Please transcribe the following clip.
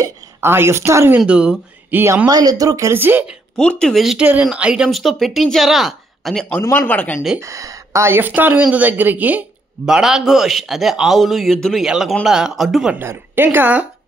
ఆ ఇఫ్తార్ విందు ఈ అమ్మాయిలిద్దరూ కలిసి పూర్తి వెజిటేరియన్ ఐటమ్స్తో పెట్టించారా అని అనుమానపడకండి. ఆ ఇఫ్తార్ విందు దగ్గరికి బడా ఘోష్, అదే ఆవులు ఎద్దులు వెళ్లకుండా అడ్డుపడ్డారు. ఇంకా